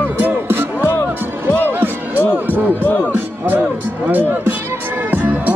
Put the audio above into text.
Aí, aí.